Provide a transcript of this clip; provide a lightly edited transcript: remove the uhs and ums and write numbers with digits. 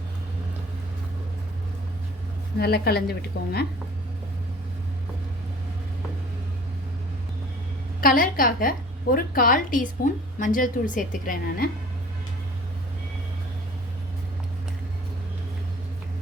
நல்லா கலந்து விட்டுக்கோங்க. கலருக்காக ஒரு 1/4 டீஸ்பூன் மஞ்சள் தூள் சேர்த்துக்கிறேன் நான்.